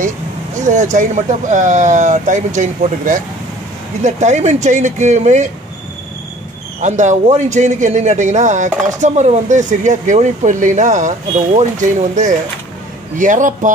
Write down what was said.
இது செயின் மட்டும் timing chain போட்டுக்கிறேன். இந்த டைமிங் செயினுக்குமே அந்த ஓரிங் செயினுக்கு என்னன்னு கேட்டிங்கன்னா, கஸ்டமர் வந்து சரியாக கவனிப்பு இல்லைன்னா அந்த ஓரிங் செயின் வந்து எற.